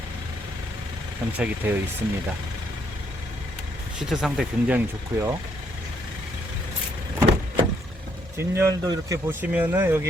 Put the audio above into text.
장착이 되어 있습니다. 시트 상태 굉장히 좋고요. 뒷열도 이렇게 보시면은 여기.